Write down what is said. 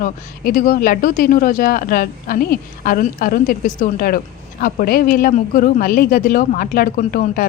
ఇదిగో లడ్డూ తిను రోజా అని అరుణ్ తినిపిస్తూ ఉంటాడు. అప్పుడే వీళ్ళ ముగ్గురు మళ్ళీ గదిలో మాట్లాడుకుంటూ ఉంటారు.